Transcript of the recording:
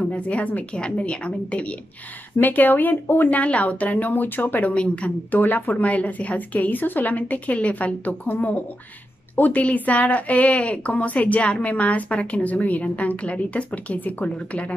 Unas cejas me quedan medianamente bien. Me quedó bien una, la otra no mucho, pero me encantó la forma de las cejas que hizo, solamente que le faltó como utilizar, como sellarme más para que no se me vieran tan claritas, porque ese color claramente.